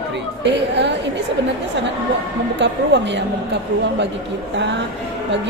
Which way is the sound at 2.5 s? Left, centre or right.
Right.